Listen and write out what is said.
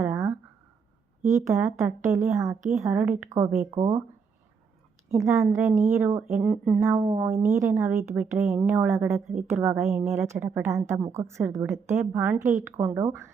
ಈ ಥರ ತಟ್ಟೆಯಲ್ಲಿ ಹಾಕಿ ಹರಡಿಟ್ಕೋಬೇಕು. ಇಲ್ಲಾಂದರೆ ನಾವು ನೀರೇನಾದ್ರು ಇದ್ಬಿಟ್ರೆ ಎಣ್ಣೆ ಒಳಗಡೆ ಕರಿತಿರುವಾಗ ಎಣ್ಣೆ ಎಲ್ಲ ಚಟಪಟ ಅಂತ ಮುಖಕ್ಕೆ ಸಿಡಿದ್ಬಿಡುತ್ತೆ. ಬಾಣಲಿ ಇಟ್ಕೊಂಡು.